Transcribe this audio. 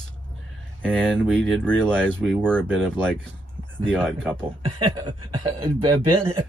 And we did realize we were a bit of like the odd couple. A bit?